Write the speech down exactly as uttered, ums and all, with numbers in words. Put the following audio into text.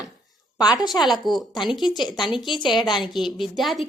పాఠశాలకు తనిఖీ చే తనిఖీ చేయడానికి విద్యాధి.